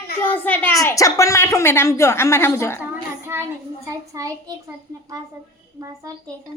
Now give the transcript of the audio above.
64 આવે. 56માં 8 ઉમેર. આમ જો, આમાં આમ જો. 57, 58, 59, 60, 61, 62, 62, 63.